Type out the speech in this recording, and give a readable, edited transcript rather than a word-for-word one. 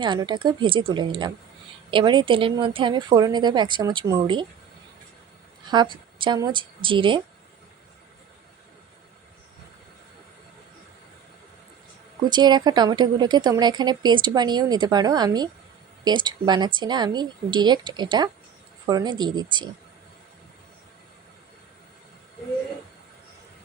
আলুটাকেও ভেজে তুলে নিলাম। এবারে তেলের মধ্যে আমি ফোড়নে দেবো 1 চামচ মৌরি, হাফ চামচ জিরে, কুচিয়ে রাখা টমেটোগুলোকে তোমরা এখানে পেস্ট বানিয়েও নিতে পারো। আমি পেস্ট বানাচ্ছি না, আমি ডিরেক্ট এটা ফোড়নে দিয়ে দিচ্ছি।